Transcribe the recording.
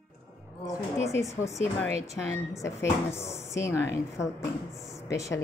So this is Jose Mari Chan. He's a famous singer in Philippines, especially.